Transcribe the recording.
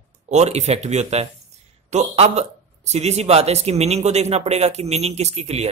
और इफेक्ट भी होता है। तो अब सीधी सी बात है, इसकी मीनिंग को देखना पड़ेगा कि मीनिंग किसकी क्लियर।